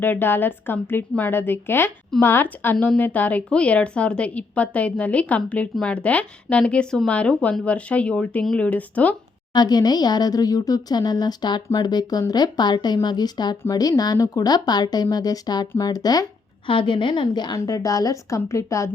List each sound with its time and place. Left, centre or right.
0.0 s a woman's voice: left
9.5 s speech: left
17.1 s a woman's voice: left
17.6 s a woman's voice: left